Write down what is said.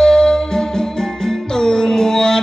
Từ mùa.